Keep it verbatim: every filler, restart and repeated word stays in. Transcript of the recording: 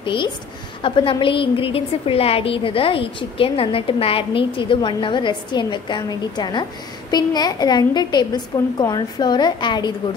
Paste. അപ്പോൾ നമ്മൾ ഈ ingredients full add ചെയ്യുന്നത് ഈ ചിക്കൻ നന്നായിട്ട് മാരിനേറ്റ് ചെയ്ത് one hour rest ചെയ്യാൻ വെക്കാൻ വേണ്ടിയിട്ടാണ്. പിന്നെ രണ്ട് table spoon cornflour add ചെയ്ത് കൊടുത്തു.